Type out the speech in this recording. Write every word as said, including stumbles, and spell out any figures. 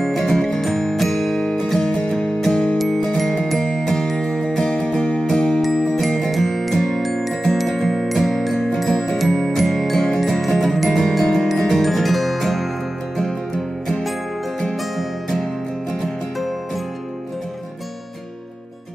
(no speech)